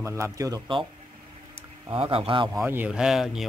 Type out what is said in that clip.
Mình làm chưa được tốt. Đó, cần phải học hỏi nhiều.